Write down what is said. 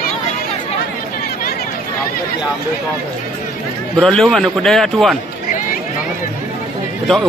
Bï rɔt lëu man ku dɛ ya 2-1. Ku tɔ